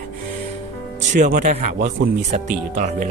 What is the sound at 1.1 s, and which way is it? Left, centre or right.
Speech, right.